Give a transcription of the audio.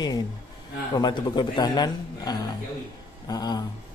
Pembantu pegawai pertahanan.